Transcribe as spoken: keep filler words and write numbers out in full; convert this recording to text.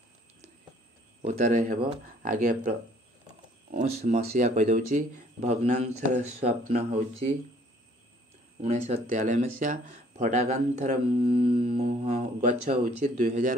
ଉତ୍ତର ହେବ, ଆଗେ ମସିହା କହିଦେଉଛି। ଭଗ୍ନାଂଶର ସ୍ୱପ୍ନ ହେଉଛି ଉଣେଇଶହ ତେୟାନବେ ମସିହା। ଫଟାକାନ୍ଥର ମୁହଁ ଗଛ ହେଉଛି ଦୁଇ ହଜାର।